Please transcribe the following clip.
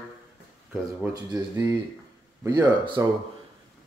Because of what you just did. But yeah, so.